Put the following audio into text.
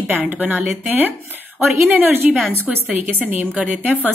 Band बना लेते हैं और इन एनर्जी बैंड्स को इस तरीके से नेम कर देते हैं।